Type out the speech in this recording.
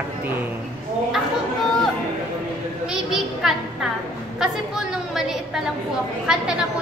Acting. Ako po, maybe kanta. Kasi po nung maliit pa lang po ako, kanta na po.